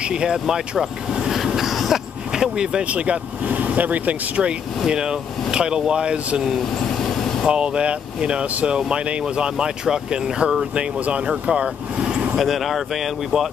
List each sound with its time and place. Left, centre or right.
0.0 s vehicle: centre
2.3 s speech: centre
2.9 s speech: right
7.0 s vehicle: centre
7.4 s speech: right
12.4 s speech: centre